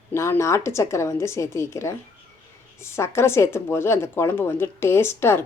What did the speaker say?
நான் நாட்டு சர்க்கரை வந்து சேர்த்திக்கிறேன். சர்க்கரை சேர்த்தும் போது அந்த குழம்பு வந்து டேஸ்ட்டாக இருக்கும்.